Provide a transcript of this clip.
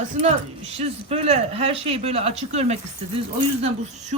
Aslında siz böyle her şeyi böyle açık görmek istediniz. O yüzden bu şu.